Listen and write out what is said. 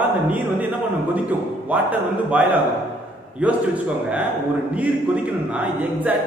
அந்த நீர் வந்து என்ன பண்ணும்? கொதிக்கும். வாட்டர் வந்து பாயில் ஆகும். யோசிச்சு வச்சுக்கோங்க, ஒரு நீர் கொதிக்கணும்னா எக்ஸாக்டா.